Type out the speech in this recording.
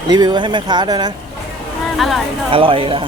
รีวิวให้แม่ค้าด้วยนะ อร่อย อร่อยนะ